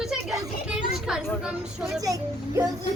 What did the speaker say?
Tuğçe gözlüklerini çıkar, ıslanmış olabilir. Gözü.